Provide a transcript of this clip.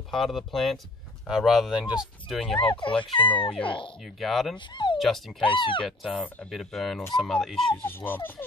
Part of the plant, rather than just doing your whole collection or your garden, just in case you get a bit of burn or some other issues as well.